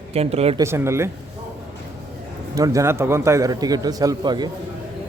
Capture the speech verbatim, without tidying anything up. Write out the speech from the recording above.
Kent railway ಸ್ಟೇಷನ್ನಲ್ಲಿ. ನೋಡಿ, ಜನ ತಗೊತಾ ಇದ್ದಾರೆ ಟಿಕೆಟು ಸೆಲ್ಫಾಗಿ.